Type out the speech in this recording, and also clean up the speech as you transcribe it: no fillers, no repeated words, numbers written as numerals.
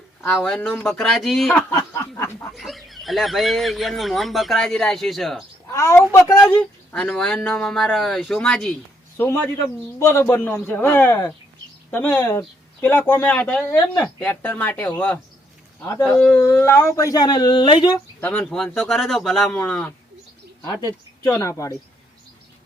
આ હોય નામ બકરાજી. એટલે ભાઈ, એનું નામ બકરાજી રાખ્યું છે. આવું બકરાજી? અને વયનું નામ અમારે સોમાજી. સોમાજી તો બરોબર નામ છે. હવે તમે પેલા કોમે હતા એમ ને? ટ્રેક્ટર માટે હોવ. હા, તો લાવો પૈસા ને લઈ જો. તમને ફોન તો કરે તો ભલા મોણો. હા, તે ચો ના પાડી.